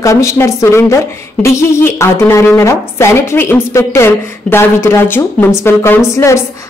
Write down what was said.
Commissioner Surender, DEE Adinarayanarao, sanitary inspector Daviduraju, municipal councillors.